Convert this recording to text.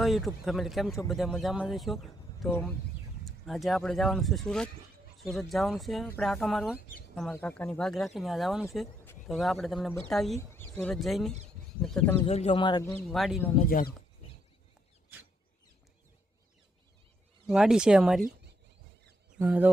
YouTube family, કેમ છો બધા? મજામાં જશો? તો આજે આપણે જવાનું છે સુરત. સુરત જવાનું છે આપણે આંટો મારવા. અમારા કાકાની ભાગ રાખીને ત્યાં જવાનું છે. તો હવે આપણે તમને બતાવીએ સુરત જઈને. તો તમે જોઈ લો અમારા વાડીનો નજારો. વાડી છે અમારી. હા, તો.